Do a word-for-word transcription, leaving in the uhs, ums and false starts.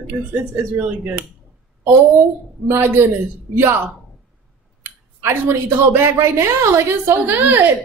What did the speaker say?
It's, it's, it's really good. Oh my goodness. Y'all. I just want to eat the whole bag right now. Like, it's so good.